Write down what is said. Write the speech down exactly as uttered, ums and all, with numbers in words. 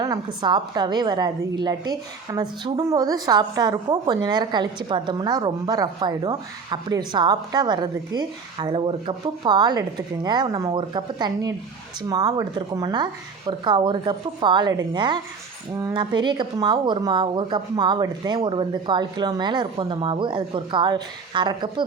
நமக்கு சாஃப்டாகவே வராது. இல்லாட்டி நம்ம சுடும்போது சாஃப்டாக இருக்கும், கொஞ்ச நேரம் கழித்து பார்த்தோம்னா ரொம்ப ரஃப் ஆகிடும். அப்படி சாஃப்டாக வர்றதுக்கு அதில் ஒரு கப்பு பால் எடுத்துக்கோங்க. நம்ம ஒரு கப்பு தண்ணி அடித்து மாவு எடுத்துருக்கோம்னா ஒரு கா ஒரு கப்பு பால் எடுங்க. நான் பெரிய கப்பு மாவு ஒரு மா ஒரு கப்பு மாவு எடுத்தேன். ஒரு வந்து கால் கிலோ மேலே இருக்கும் அந்த மாவு. அதுக்கு ஒரு கால் அரை கப்பு.